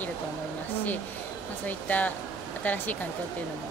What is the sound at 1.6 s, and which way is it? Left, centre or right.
Speech, centre.